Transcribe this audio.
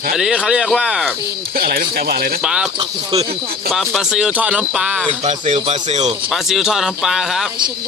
อันนี้เขาเรียกว่า อะไรนะจำว่าอะไรนะ ปลาซิวทอดน้ำปลา ปลาซิลปลาซิล ปลาซิวทอดน้ำปลาครับ